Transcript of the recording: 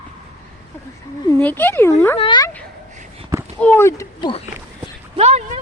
Ne geliyor lan? Oy bak. Lan.